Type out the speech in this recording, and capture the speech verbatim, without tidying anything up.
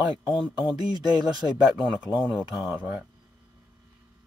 Like on, on these days, let's say back during the colonial times, right?